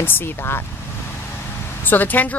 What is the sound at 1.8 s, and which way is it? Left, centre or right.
Speech, left.